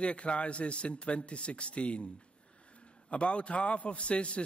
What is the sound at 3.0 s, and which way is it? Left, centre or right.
A man's voice, left.